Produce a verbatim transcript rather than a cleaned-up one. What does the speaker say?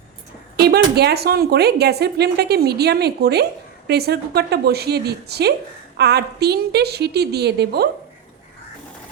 এবার gas on করে গ্যাসের ফ্লেমটাকে মিডিয়ামে করে প্রেসার কুকারটা বসিয়ে দিচ্ছি আর তিনটে সিটি দিয়ে দেব।